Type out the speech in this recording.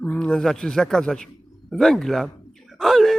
znaczy zakazać węgla, ale